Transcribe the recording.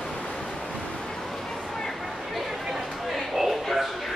All passengers.